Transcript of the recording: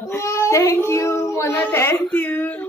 Thank you, Mona, thank you.